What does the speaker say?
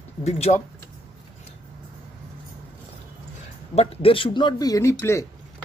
Big job. But there should not be any play.